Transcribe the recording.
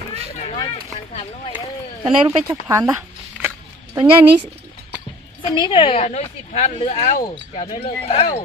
Cái này lúc bây giờ phán đó. Tôi nhai ní. Cái ní rồi. น้อย10,000หรือเอาเจ้าน้อยเลิกเอา.